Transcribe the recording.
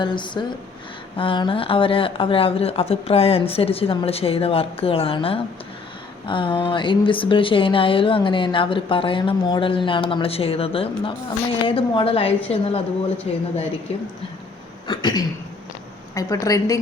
Models ആണ്. അവർ അഭിപ്രായം അനുസരിച്ച് നമ്മൾ ചെയ്ത വർക്കുകളാണ്. ഇൻവിസിബിൾ ചെയിൻ ആയാലും അങ്ങനെ തന്നെ അവർ പറയണ മോഡലിനാണ് നമ്മൾ ചെയ്തത്. നമ്മൾ ഏത് മോഡൽ അയച്ചു തന്നാലും അതുപോലെ ചെയ്യുന്നതായിരിക്കും. ഇപ്പോൾ ട്രെൻഡിങ്.